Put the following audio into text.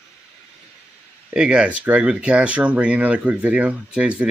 Hey guys, Greg with the Cash Room, bringing another quick video. Today's video